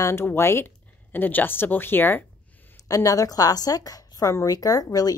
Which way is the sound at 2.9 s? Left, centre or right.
Left.